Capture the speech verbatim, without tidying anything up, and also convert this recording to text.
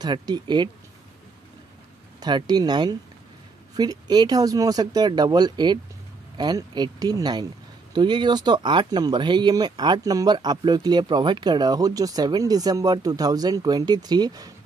Thirty eight, thirty nine, फिर eight house में हो सकता है double eight and eighty nine. तो ये दोस्तों आठ नंबर है, ये मैं आठ नंबर आप लोगों के लिए प्रोवाइड कर रहा हूँ जो seven December two thousand twenty three।